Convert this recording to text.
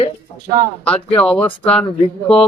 আজকে অবস্থান বিক্ষোভ।